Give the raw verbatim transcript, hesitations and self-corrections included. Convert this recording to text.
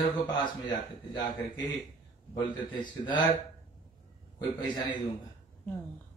के पास में जाते थे, जा करके बोलते थे, श्रीधर कोई पैसा नहीं दूंगा।